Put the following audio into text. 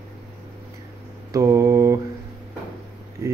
तो।